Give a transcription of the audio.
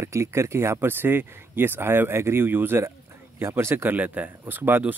Click करके यहाँ पर से yes I agree user यहाँ पर से कर लेता है। उसके बाद।